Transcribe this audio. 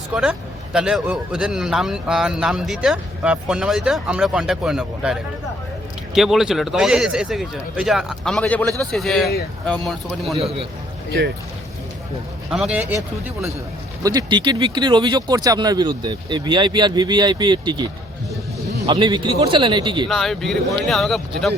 করে তাহলে ওদের নাম দিতে, ফোন নাম্বার দিতে, আমরা কন্ট্যাক্ট করে নেবো ডাইরেক্ট। কে বলেছিল এটা তোমাকে? এই যে এসে গেছে, ওই যে আমাকে যে বলেছিল সে সুপতি মণ্ডল আমাকে এর থ্রুতেই বলেছিল। বলছি, টিকিট বিক্রির অভিযোগ করছে আপনার বিরুদ্ধে, এই ভিআইপি আর ভিভিআইপি টিকিট আপনি বিক্রি করছিলেন এই টিকিট? না, আমি বিক্রি করিনি। আমাকে যেটা